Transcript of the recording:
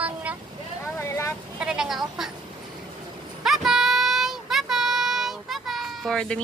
Na. Ah, wala. Tara na nga opa. Bye-bye! Bye-bye! Bye-bye! For the